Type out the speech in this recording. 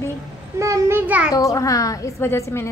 Mummy तो हाँ, इस वजह से मैंने।